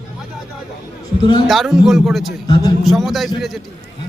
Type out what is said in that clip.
দারুণ গোল করেছে, সমতায় ফিরেছে টিম।